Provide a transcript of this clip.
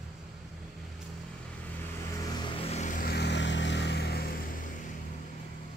(no speech)